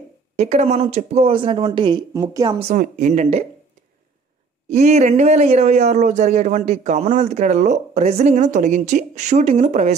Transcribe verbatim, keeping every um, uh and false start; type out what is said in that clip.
ఇక్కడ మనం చెప్పుకోవాల్సినటువంటి ముఖ్య అంశం ఏంటంటే, ఈ రెండు వేల ఇరవై ఆరులో జరిగేటువంటి కామన్వెల్త్ క్రీడల్లో రెజ్లింగ్ను తొలగించి షూటింగ్ను ప్రవేశ.